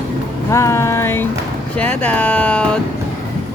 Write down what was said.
Hi! Shout out!